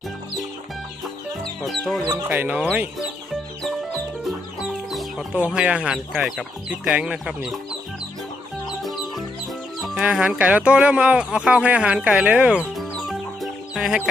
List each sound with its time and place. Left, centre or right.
1.6 s chicken: centre
2.2 s speech: right
4.2 s chicken: centre
5.5 s speech: centre
8.8 s music: centre
10.0 s speech: centre
12.7 s music: centre